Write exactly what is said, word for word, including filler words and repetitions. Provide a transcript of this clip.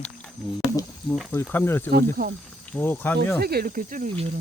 음, 뭐, 어디 감 열었어요? 어디? 감. 오, 감이요? 세 개 이렇게 쭈르 열어.